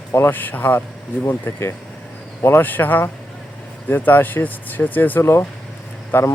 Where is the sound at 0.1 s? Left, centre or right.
Left.